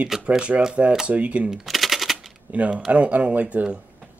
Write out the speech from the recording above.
Keep the pressure off that so you can, you know, I don't like to.